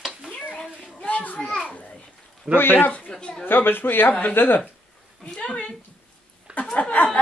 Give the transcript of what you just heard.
She's lovely. What you have, Thomas? What you have for dinner? Are you going?